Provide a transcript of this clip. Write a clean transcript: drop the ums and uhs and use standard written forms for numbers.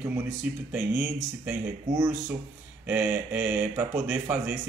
Que o município tem índice, tem recurso para poder fazer esse